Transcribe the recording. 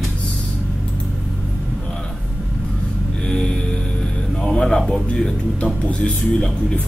Voilà. Et normalement, la bordure est tout le temps posée sur la couche de.